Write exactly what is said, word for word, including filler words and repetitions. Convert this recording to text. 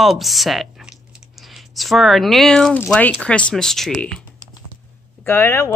Bulb set. It's for our new white Christmas tree. Got it at